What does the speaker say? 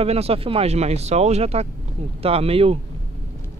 Ver na sua filmagem, mas o sol já tá meio.